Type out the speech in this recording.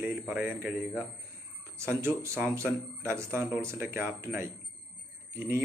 നിലയിൽ പറയാൻ കഴിയുക. സഞ്ജു സാംസൺ രാജസ്ഥാൻ റോയൽസിന്റെ ക്യാപ്റ്റനായി. ഇനിയും.